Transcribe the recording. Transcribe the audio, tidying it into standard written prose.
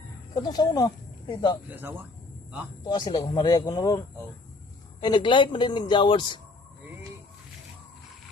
Katong sa una. Kita. Sa asawa? Ha? Tuwa sila kung Maria ko ron. Oh. Eh nag-live man din ning Jawards. Eh.